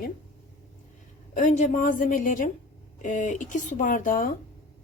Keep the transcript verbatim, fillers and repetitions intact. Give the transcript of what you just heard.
Önce malzemelerim iki su bardağı.